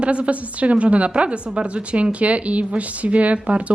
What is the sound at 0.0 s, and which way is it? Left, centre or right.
A woman's voice, right.